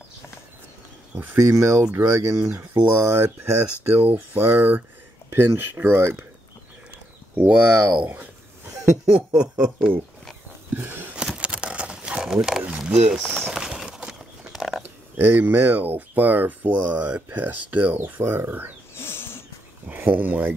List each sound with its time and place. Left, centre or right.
1.1 s speech: right
1.4 s speech: right
7.3 s speech: right
9.3 s speech: centre
10.7 s a sound: right
11.1 s crumpling: centre
12.8 s speech: centre
13.5 s horse: centre
14.8 s speech: right
18.9 s a sound: left
19.9 s speech: right